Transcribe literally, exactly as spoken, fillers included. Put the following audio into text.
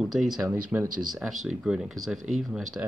Detail on these miniatures is absolutely brilliant because they've even managed to